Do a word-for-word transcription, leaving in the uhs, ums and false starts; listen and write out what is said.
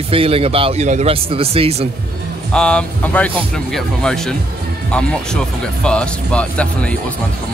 Feeling about, you know, the rest of the season? Um, I'm very confident we'll get promotion. I'm not sure if we'll get first, but definitely automatic.